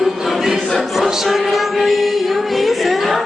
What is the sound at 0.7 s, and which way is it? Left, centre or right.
Music, centre.